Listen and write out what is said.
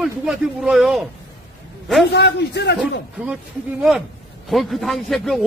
누구한테 물어요? 조사하고 있잖아 지금. 그거 책임은 그 당시에 그.